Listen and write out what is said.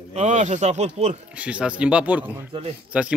A, și asta a fost porc. Și s-a schimbat porcul. Am înțeles. S-a schimbat.